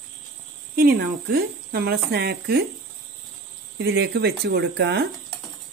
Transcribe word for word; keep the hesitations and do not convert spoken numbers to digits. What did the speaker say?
ഇനി നമുക്ക് നമ്മളെ സ്നാക്ക് ഇതിലേക്ക് വെച്ച് കൊടുക്കാം.